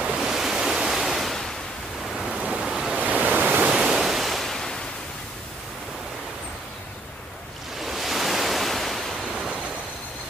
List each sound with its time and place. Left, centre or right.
0.0 s waves: centre
2.1 s ocean: centre
2.6 s waves: centre
3.0 s waves: right
3.6 s waves: centre
7.8 s waves: centre